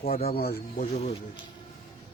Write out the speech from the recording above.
কয়টা মাস বসে পড়বে।